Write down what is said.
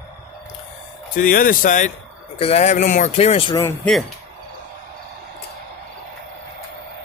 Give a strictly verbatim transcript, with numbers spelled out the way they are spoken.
To the other side, because I have no more clearance room here.